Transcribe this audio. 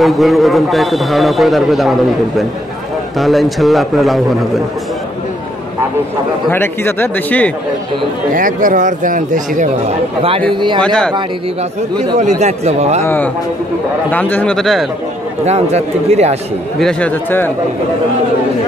ওই গরুর ওজনটা একটু ধারণা করে তারপরে দামাদামি করবেন, তাহলে ইনশাল্লাহ আপনারা লাভবান হবেন। ভাইটা কি জাতের দেশি? একবার অরিজিনাল দেশি রে বাবা, বাড়ির বাড়ির বাছুর কি বলি যাচ্ছিল বাবা। দাম চাচ্ছেন কতটার? দাম চাচ্ছি 82। 82,000 চাচ্ছেন।